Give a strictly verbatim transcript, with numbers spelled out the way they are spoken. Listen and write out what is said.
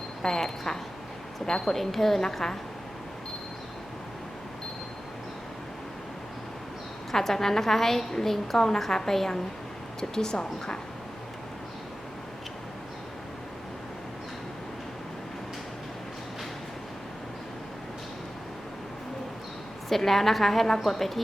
แปด ค่ะ เสร็จแล้วกด enter นะคะ ค่ะ จากนั้นนะคะให้เล็งกล้องนะคะไปยังจุดที่ สอง ค่ะ เสร็จแล้วนะคะให้เรากดไปที่